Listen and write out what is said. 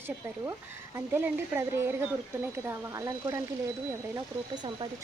చెప్పారు. అంతేలేండి, ఇప్పుడు అవి రేర్గా దొరుకుతున్నాయి కదా, వాళ్ళు అనుకోవడానికి లేదు, ఎవరైనా ఒక రూపాయి సంపాదించు.